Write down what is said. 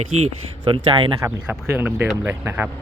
ที่สนใจนะครับนี่ครับเครื่องเดิมๆเลยนะครับ